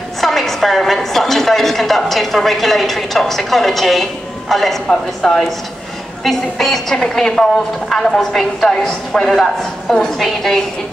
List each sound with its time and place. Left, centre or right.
0.2 s a woman's voice: centre